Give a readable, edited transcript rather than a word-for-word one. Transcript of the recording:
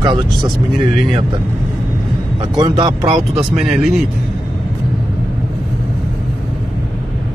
Каза, че са сменили линията. А кой им дава правото да сменя линиите?